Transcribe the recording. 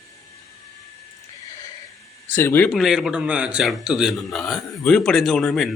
சரி, விழிப்பு நிலை ஏற்பட்டோம்னா அடுத்தது என்னென்னா, விழிப்படைந்த உடனே.